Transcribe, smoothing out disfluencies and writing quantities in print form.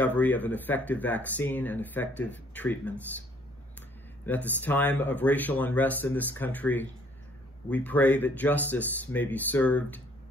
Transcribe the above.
Discovery of an effective vaccine and effective treatments. And at this time of racial unrest in this country, we pray that justice may be served.